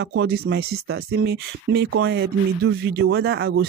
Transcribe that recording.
I call this my sister, say make come help me do video whether I go.